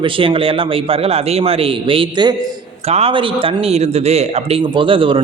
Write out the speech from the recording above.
விஷயங்களை எல்லாம் வைப்பார்கள். அதே மாதிரி வைத்து காவிரி தண்ணி இருந்தது அப்படிங்கும் போது அது ஒரு